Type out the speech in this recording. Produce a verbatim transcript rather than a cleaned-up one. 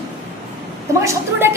তোমাকে শত্রু ডেকে।